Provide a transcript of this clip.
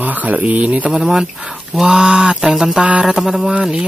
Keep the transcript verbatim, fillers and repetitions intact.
Wah, kalau ini teman-teman. Wah, tank tentara teman-teman. Lihat.